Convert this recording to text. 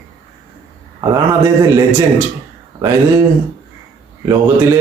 അതാണ് അദ്ദേഹത്തെ ലെജൻഡ്. അതായത് ലോകത്തിലെ